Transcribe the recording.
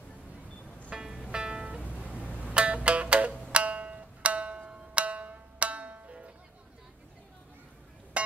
(no speech)